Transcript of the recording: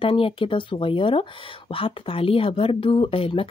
تانية كده صغيرة وحطت عليها برضو المكنة.